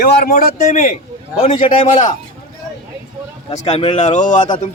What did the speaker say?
व्यवहार मोडत नाही मी बोनीच्या टायमाला. कस काय मिळणार हो आता? तुमच्या.